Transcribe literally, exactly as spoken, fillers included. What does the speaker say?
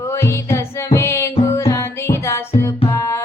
ہوئی دسویں گراں دی دس۔